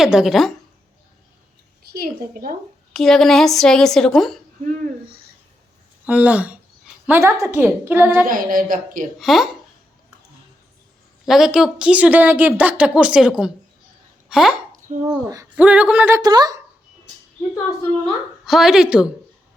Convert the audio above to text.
দাগ এটা? কি এটা? কি লাগে না, হ্যাঁ, গেছে এরকম। আল্লাহ, মাই দাগটা কি কি লাগে না? জানি না এই দাগ কি। হ্যাঁ, লাগে কেউ কিছু দেয় নাকি দাগটা করছে এরকম। হ্যাঁ, পুরো এরকম না ডাক্তার মা? তো আসলো না। হ্যাঁ, এটাই তো।